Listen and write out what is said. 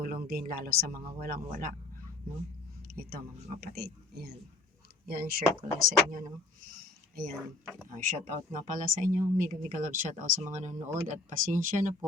Tulong din lalo sa mga walang-wala, no? Ito mga kapatid. Ayan. Yan, share ko lang sa inyo, no? Ayan, shout out na pala sa inyo. Mega mega love shout out sa mga nanonood at pasensya na po.